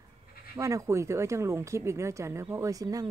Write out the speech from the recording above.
ว่านะคุยแต่เอ้ยจั่งลงคลิปอีกเด้อจ้ะเด้อ เพราะเอ้ยสินั่ง